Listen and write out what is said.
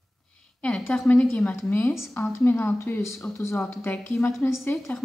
Yəni təxmini qiymətimiz 6636 dəqiq qiymətimizdir.